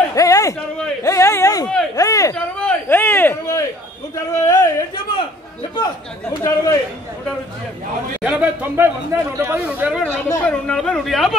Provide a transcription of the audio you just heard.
160, 160, 160, 160, 80, 90, 100, 110, 120, 130, 140, 150.